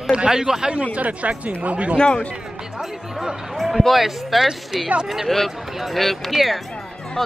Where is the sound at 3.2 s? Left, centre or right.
Centre.